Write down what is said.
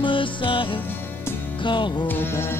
Messiah call back.